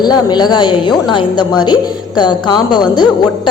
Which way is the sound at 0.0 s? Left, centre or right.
Centre.